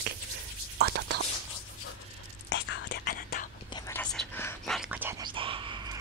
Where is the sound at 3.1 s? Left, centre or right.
Left.